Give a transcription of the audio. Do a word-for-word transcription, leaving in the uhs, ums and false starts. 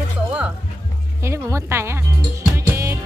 Thế nó cũng mất tài á.